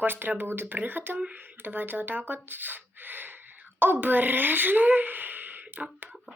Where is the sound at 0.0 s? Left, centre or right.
Right.